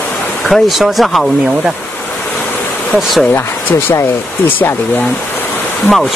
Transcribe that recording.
可以说是好牛的。这水啊，就在地下里面冒。